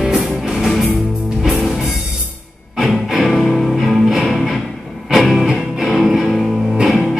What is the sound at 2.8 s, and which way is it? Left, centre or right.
Music, centre.